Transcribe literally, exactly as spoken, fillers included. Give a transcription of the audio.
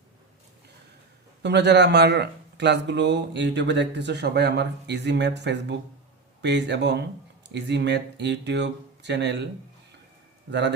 তোমরা যারা আমার ক্লাসগুলো ইউটিউবে দেখতেছো, সবাই আমার easy math Facebook page এবং easy math YouTube channel যারা।